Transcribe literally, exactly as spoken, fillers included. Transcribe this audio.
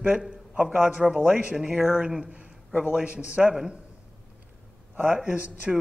Bit of God's revelation here in Revelation seven uh, is to